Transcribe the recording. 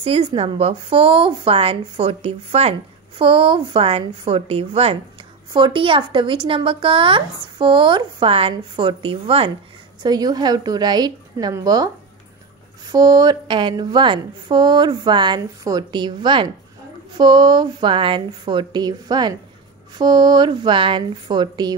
This is number 4 1 41. 4 1 41. 40 after which number comes? 4 1 41. So you have to write number 4 and 1. 4 1 41. 4 1 41. 4 1 41.